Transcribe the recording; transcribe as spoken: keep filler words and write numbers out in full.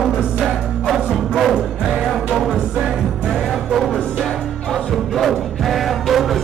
On the sack of some blow, half on the sack, half on the sack of some blow, half on the